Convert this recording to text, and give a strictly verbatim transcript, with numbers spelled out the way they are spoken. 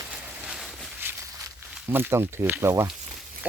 มันต้องถือกแล้ววะ